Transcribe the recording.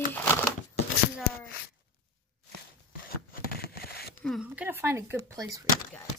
This is our. I'm gonna find a good place for you guys.